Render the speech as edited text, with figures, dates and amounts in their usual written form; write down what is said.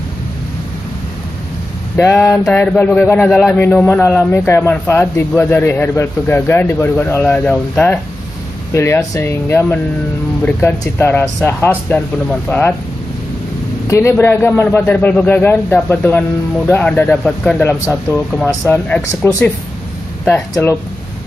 Dan teh herbal pegagan adalah minuman alami kaya manfaat, dibuat dari herbal pegagan, dipadukan oleh daun teh pilihan sehingga memberikan cita rasa khas dan penuh manfaat. Kini beragam manfaat herbal pegagan dapat dengan mudah Anda dapatkan dalam satu kemasan eksklusif teh celup.